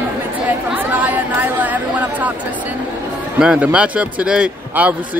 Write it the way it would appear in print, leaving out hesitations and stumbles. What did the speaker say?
Today from Sanaya, Nyla, everyone up top, Tristan. Man, the matchup today, obviously.